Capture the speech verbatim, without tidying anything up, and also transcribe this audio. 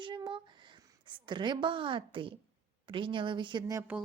Біжимо стрибати. Прийняли вихідне положення.